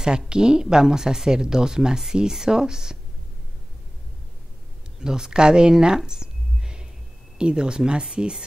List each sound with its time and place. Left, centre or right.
0.3 s speech: centre
5.0 s speech: centre